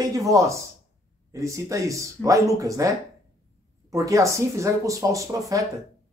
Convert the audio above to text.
De vós. Ele cita isso, lá em Lucas, né? Porque assim fizeram com os falsos profetas.